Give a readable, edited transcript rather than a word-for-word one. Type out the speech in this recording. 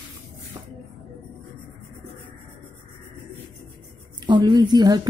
Always you have to